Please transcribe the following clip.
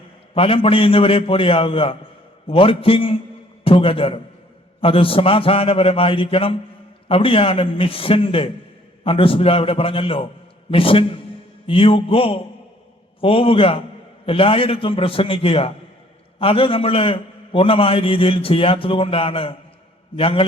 പാലം പണിയുന്നവരെ പോലെയാകുക. Working together, അത് സമാധാനപരമായിരിക്കണം. അവിടെയാണ് മിഷന്റെ, ആൻഡ്രൂസ് പിതാവ് ഇവിടെ പറഞ്ഞല്ലോ, mission, you go, പോവുക, എല്ലായിടത്തും പ്രസംഗിക്കുക. അത് നമ്മൾ പൂർണ്ണമായ രീതിയിൽ ചെയ്യാത്തത് കൊണ്ടാണ് ഞങ്ങൾ.